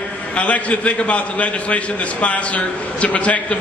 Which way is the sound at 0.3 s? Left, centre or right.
Left.